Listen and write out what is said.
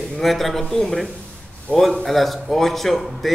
Nuestra costumbre, hoy a las 8 de